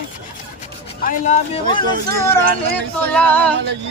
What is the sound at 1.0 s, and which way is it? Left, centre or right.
Speech, left.